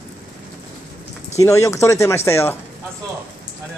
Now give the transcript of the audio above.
昨日よく撮れてましたよ。あ、そう。